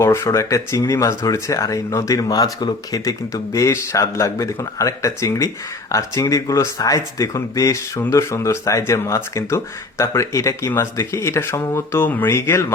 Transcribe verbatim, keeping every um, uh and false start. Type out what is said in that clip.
বড় সড়ো একটা চিংড়ি মাছ ধরেছে। আর এই নদীর মাছগুলো খেতে কিন্তু বেশ স্বাদ লাগবে। দেখুন আরেকটা চিংড়ি, আর চিংড়িগুলো সাইজ দেখুন, বেশ সুন্দর সুন্দর সাইজের মাছ কিন্তু। তারপরে এটা কি মাছ দেখি, এটা সম্ভবত মৃগেল।